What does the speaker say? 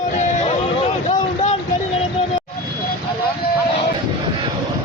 Down down Narendra Modi.